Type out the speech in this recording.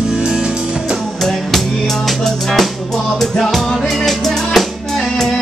Black neon buzzing on the wall, but darling, it doesn't matter.